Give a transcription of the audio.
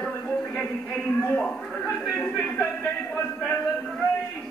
We won't be getting any more. And this is the day for celebration.